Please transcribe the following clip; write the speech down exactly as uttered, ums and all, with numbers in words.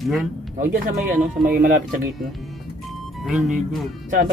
Yan. O, dyan sa may ano, sa may malapit sa gate mo. Ay, hindi dyan. Saan?